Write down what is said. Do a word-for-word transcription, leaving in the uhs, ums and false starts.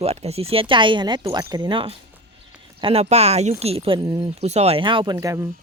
ตรวจก็สิเสียใจหั้นแหละตรวจก็ดีเนาะ คันเอาป้ายุกิเพิ่นผู้ซอยเฮาเพิ่นก็